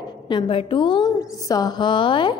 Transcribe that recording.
Number 2, Sahar.